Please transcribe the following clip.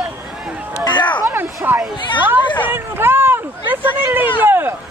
Ja. Voll ein Scheiß. Raus hinten, komm! Bis zur Mittellinie!